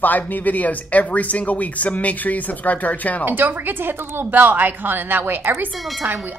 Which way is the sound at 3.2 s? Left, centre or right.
Right.